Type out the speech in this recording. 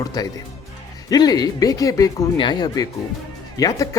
ನೋಡ್ತಾ ಇದೆ. ಇಲ್ಲಿ ಬೇಕೇ ಬೇಕು, ನ್ಯಾಯ ಬೇಕು. ಯಾತಕ್ಕ?